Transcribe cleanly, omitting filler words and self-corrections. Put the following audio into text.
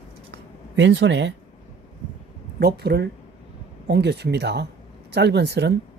왼손에 로프를 옮겨줍니다. 짧은 실은